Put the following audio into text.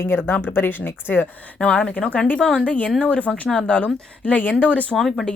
அப்படிங்கிறது தான் preparation next நம்ம ஆரம்பிக்கணும். கண்டிப்பாக வந்து என்ன ஒரு ஃபங்க்ஷனாக இருந்தாலும் இல்லை எந்த ஒரு சுவாமி பண்டிகை.